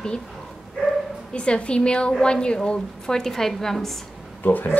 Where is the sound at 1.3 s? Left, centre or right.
Left.